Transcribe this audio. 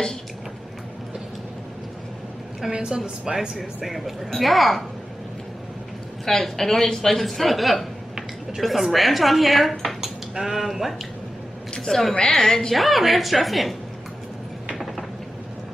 I mean, it's not the spiciest thing I've ever had. Yeah. Guys, I don't eat spicy It's kind of good. Put some ranch on here. What? Some ranch? Yeah, ranch dressing.